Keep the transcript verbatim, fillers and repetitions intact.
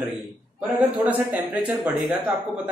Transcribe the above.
रही है। पर अगर थोड़ा सा टेम्परेचर बढ़ेगा तो आपको पता।